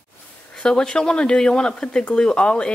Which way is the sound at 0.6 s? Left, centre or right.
Centre.